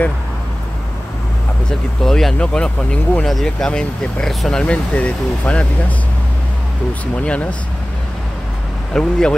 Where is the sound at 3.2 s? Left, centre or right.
Centre.